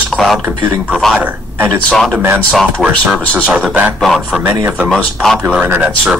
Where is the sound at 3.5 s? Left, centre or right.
Centre.